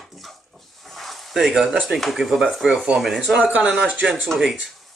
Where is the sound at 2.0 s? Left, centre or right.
Centre.